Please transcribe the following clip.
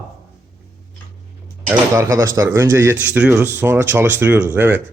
Evet arkadaşlar, önce yetiştiriyoruz, sonra çalıştırıyoruz. Evet.